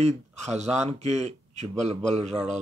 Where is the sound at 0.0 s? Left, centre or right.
Right.